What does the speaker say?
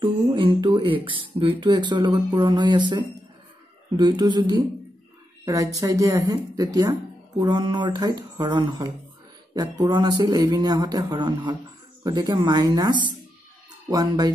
2 into x, দুইটো এক্সৰ লগত পূৰণ হৈ আছে। দুইটো যদি ৰাইট চাইডে আহে, তেতিয়া পূৰণৰ ঠাইত হৰণ হ'ল। ইয়াত পূৰণ আছিল, এইপিনে আহোঁতে হৰণ হ'ল। গতিকে -1 বাই।